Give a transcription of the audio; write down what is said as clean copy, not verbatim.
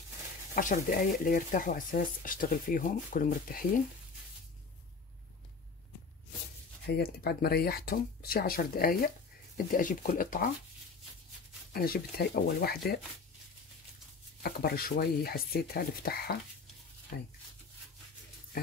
10 دقايق ليرتاحوا على أساس اشتغل فيهم يكونوا مرتاحين. هيا بعد ما ريحتهم شي 10 دقايق بدي أجيب كل قطعة. أنا جبت هاي أول وحدة أكبر شوي، حسيتها نفتحها هاي.